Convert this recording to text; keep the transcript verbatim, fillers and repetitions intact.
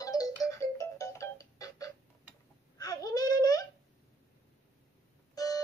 始めるね。